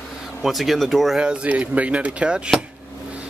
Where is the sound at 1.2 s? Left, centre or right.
Centre.